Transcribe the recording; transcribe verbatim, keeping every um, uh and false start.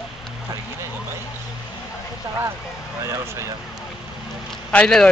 Regina llamáis? Ah, ya lo sé ya. Ahí le doy.